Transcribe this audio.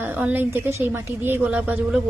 Online থেকে, সেই মাটি দিয়েই গোলাপ গাছগুলো।